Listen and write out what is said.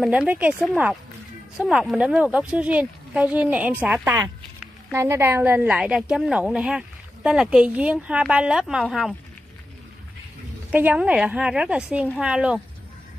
Mình đến với cây số 1. Số 1 mình đến với một gốc sứ riêng. Cây riêng này em xả tàn. Nay nó đang lên lại, đang chấm nụ này ha. Tên là Kỳ Duyên, hoa ba lớp màu hồng. Cái giống này là hoa rất là xiên hoa luôn.